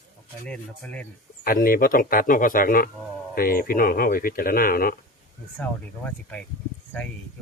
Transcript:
เอาไปเล่นเอาไปเล่น อันนี้บ่ต้องตัดเนาะพ่อศักดิ์เนาะ บ่ ให้พี่น้องเฮาไปพิจารณาเอาเนาะ มื้อเช้านี่ก็ว่าสิไปใส่อีก